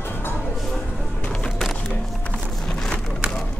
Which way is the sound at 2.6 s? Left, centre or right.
Centre.